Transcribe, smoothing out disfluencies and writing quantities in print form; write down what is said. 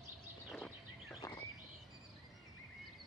(no speech)